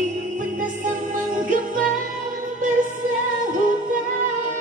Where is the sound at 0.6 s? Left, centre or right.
Right.